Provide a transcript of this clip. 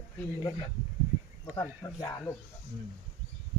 ที่มันก็บ่ทันยาลง อืม